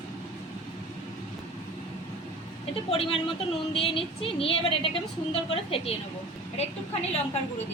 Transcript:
একটু পরিমাণ মতো নুন দিয়ে নিচ্ছি। নিয়ে এবার এটাকে আমি সুন্দর করে ফেটিয়ে নেবো। আর একটুখানি লঙ্কার গুঁড়ো।